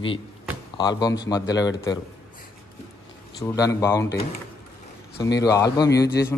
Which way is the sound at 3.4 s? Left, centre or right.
Centre.